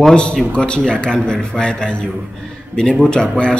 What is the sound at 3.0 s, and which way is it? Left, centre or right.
Speech, centre.